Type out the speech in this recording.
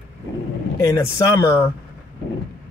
In the summer.